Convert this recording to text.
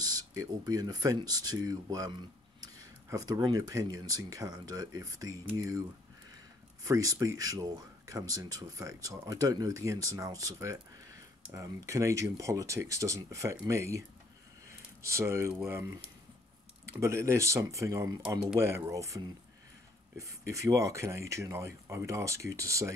It will be an offence to have the wrong opinions in Canada if the new free speech law comes into effect. I don't know the ins and outs of it. Canadian politics doesn't affect me, so but it is something I'm aware of, and if you are Canadian, I would ask you to say.